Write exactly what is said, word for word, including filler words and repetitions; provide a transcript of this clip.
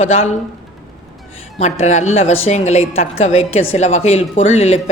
மற்ற நல்ல விஷயங்களை தக்க வைக்க சில வகையில் பொருள் இழப்பு.